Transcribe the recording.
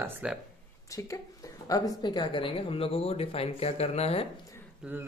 Slab, ठीक है। अब इस पे क्या करेंगे, हम लोगों को डिफाइन क्या करना है,